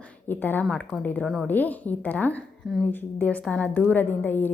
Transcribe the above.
ಈ ಥರ ಮಾಡ್ಕೊಂಡಿದ್ರು ನೋಡಿ. ಈ ಥರ ದೇವಸ್ಥಾನ ದೂರದಿಂದ ಈ.